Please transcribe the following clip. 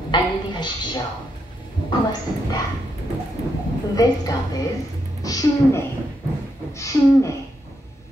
안녕히 가십시오. 고맙습니다. This stop is 신내, 신내.